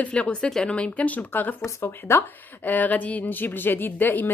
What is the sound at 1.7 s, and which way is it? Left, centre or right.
Speech, left.